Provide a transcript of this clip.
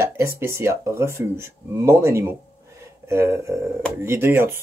La SPCA Refuge Mon Animaux. L'idée en tout